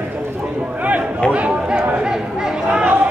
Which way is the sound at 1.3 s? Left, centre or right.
Right.